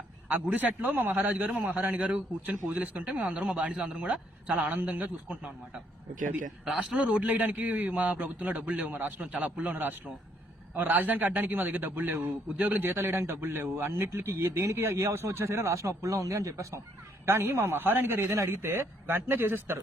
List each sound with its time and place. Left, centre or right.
0.3 s a man's voice: right
6.7 s a man's voice: centre